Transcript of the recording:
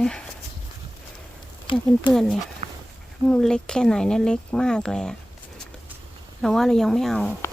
เพื่อนๆเนี่ย มันเล็กแค่ไหนเนี่ยเล็กมากเลยอะ เราว่าเรายังไม่เอา